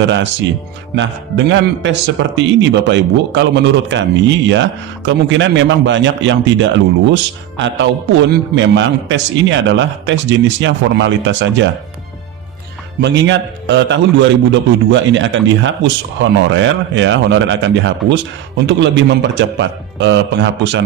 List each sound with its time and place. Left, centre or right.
0.0 s a man's voice: right
13.0 s a man's voice: right